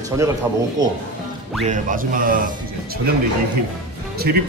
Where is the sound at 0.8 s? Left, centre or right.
Centre.